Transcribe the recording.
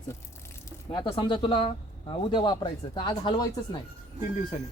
मग आता समजा तुला उद्या वापरायचं तर आज हलवायचंच नाही 3 दिवसांनी.